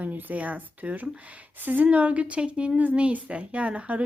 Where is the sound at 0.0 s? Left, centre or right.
Right.